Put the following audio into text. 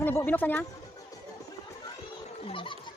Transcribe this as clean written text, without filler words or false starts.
Binuksan niya?